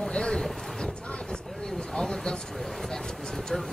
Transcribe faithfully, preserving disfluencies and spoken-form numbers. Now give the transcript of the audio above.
Area. At the time, this area was all industrial. In fact, it was a dirt.